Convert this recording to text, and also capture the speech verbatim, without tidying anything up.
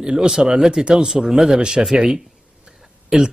الأسر التي تنصر المذهب الشافعي.